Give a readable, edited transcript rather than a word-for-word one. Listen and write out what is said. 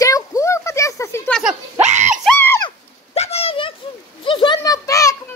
Tenho culpa dessa situação. Ai, Jana! Tá usando meu pé.